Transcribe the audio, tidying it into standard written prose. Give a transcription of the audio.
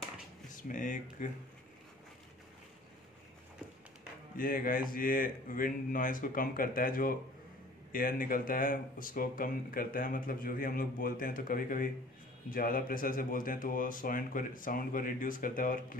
इसमें एक ये है गाइस, ये विंड नॉइज़ को कम करता है, जो एयर निकलता है उसको कम करता है। मतलब जो भी हम लोग बोलते हैं तो कभी-कभी ज़्यादा प्रेशर से बोलते हैं तो वो साउंड को रिड्यूस करता है और।